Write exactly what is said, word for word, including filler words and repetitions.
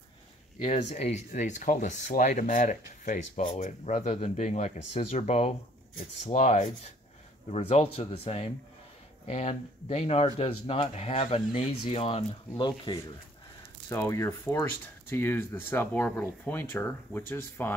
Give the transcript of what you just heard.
Is a, it's called a slide-o-matic face bow. It, rather than being like a scissor bow, it slides. The results are the same. And Denar does not have a nasion locator. So you're forced to use the suborbital pointer, which is fine.